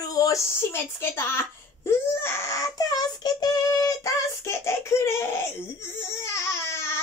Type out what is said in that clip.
を締め付けた。うわー、助けて、助けてくれ。うわ。